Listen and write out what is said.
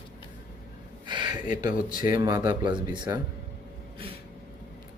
এটা হচ্ছে মাদা প্লাস ভিসা।